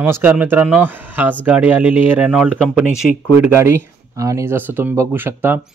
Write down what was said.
नमस्कार मित्रांनो, आज गाडी आलेली आहे रेनॉल्ट कंपनीची क्विड गाडी आणि जसं तुम्ही बघू शकता.